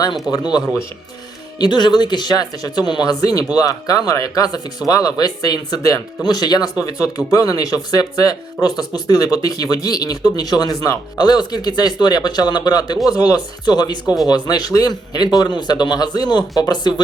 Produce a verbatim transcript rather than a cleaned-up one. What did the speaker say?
Йому повернула гроші. І дуже велике щастя, що в цьому магазині була камера, яка зафіксувала весь цей інцидент. Тому що я на сто відсотків впевнений, що все б це просто спустили по тихій воді і ніхто б нічого не знав. Але оскільки ця історія почала набирати розголос, цього військового знайшли. Він повернувся до магазину, попросив.